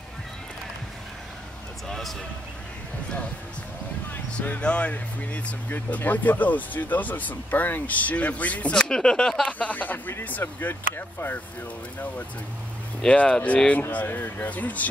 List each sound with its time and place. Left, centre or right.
1.9 s a sound: centre
4.3 s speech: centre
9.5 s speech: left
13.0 s speech: centre
13.9 s speech: left